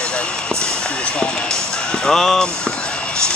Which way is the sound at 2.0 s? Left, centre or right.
Centre.